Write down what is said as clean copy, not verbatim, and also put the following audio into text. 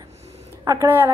అక్కడ.